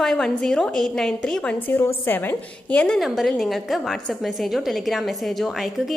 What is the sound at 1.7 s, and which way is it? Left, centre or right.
A woman's voice, left.